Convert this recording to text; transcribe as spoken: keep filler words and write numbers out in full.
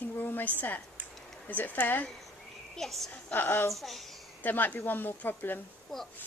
Think we're almost set. Is it fair? Yes, I think Uh-oh. it's fair. There might be one more problem. What?